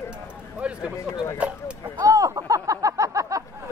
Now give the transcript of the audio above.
I just killed myself. Oh!